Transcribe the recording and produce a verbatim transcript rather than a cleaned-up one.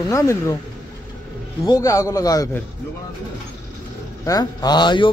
ना मिल रहा वो क्या को लगाए फिर हैं? हाँ यो।